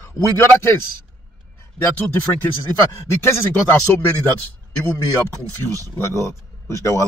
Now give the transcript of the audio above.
With the other case, there are two different cases. In fact, the cases in court are so many that even me, I'm confused. Oh my God. Which guy?